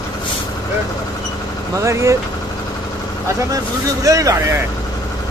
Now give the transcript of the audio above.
मगर ये अच्छा, मैं वीडियो बगैर ही लाने है।